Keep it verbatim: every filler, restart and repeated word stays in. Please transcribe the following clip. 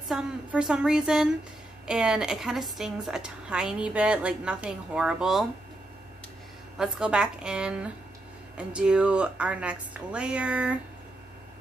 Some for some reason, and it kind of stings a tiny bit, like nothing horrible. Let's go back in and do our next layer.